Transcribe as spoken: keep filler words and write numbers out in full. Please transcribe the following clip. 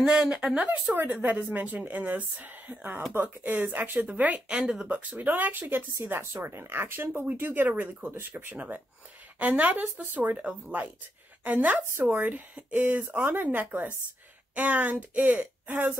And then another sword that is mentioned in this uh, book is actually at the very end of the book. So we don't actually get to see that sword in action, but we do get a really cool description of it. And that is the Sword of Light. And that sword is on a necklace, and it has